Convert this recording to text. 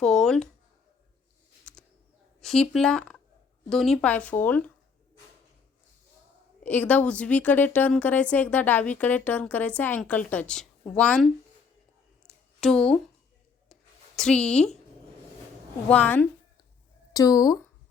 Fold. हिपला दोन्ही पाय fold. एकदा उजवीकडे टर्न करायचं, एकदा डावीकडे टर्न करायचं. Ankle touch. 1, 2, 3, 1, 2.